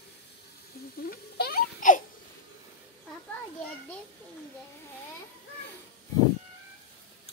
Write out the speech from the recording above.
Papa, get this finger.